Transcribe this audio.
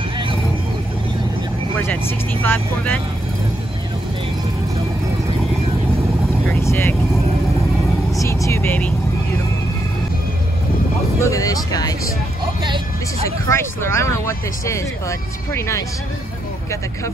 What is that, 65 Corvette? Pretty sick. C2, baby. Beautiful. Look at this, guys. This is a Chrysler. I don't know what this is, but it's pretty nice. Got the cover.